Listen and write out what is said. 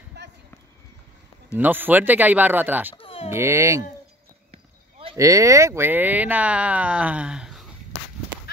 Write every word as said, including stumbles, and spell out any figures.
No fuerte que hay barro atrás. Bien. ¡Eh! ¡Buena!